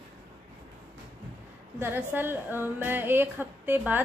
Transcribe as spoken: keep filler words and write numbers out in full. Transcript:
दरअसल मैं एक हफ्ते बाद।